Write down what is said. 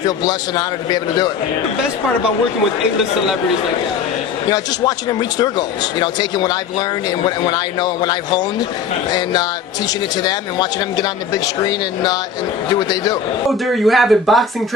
Feel blessed and honored to be able to do it. The best part about working with A-list celebrities like that? You know, just watching them reach their goals. You know, taking what I've learned and what I know and what I've honed and teaching it to them and watching them get on the big screen and do what they do. So there you have it, boxing.